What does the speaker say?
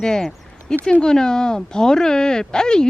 네, 이 친구는 벌을 빨리.